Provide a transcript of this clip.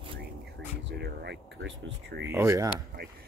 Green trees that are like Christmas trees. Oh yeah.